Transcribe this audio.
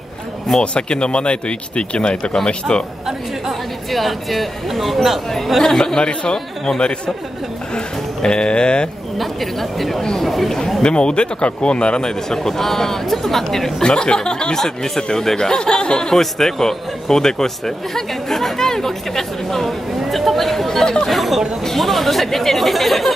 もう酒飲まないと生きていけないとかの人。アル中、アル中、アル中。なりそう？もうなりそう？なってるなってる。でも腕とかこうならないでしょ、こう。あー、ちょっとなってる。なってる。見せて、見せて、腕が。こうして、こう腕こうして。なんか細かい動きとかすると、ちょっとたまにこうなるよね。物が出てる出てる。